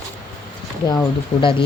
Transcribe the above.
ಯಾವುದು ಕೂಡ.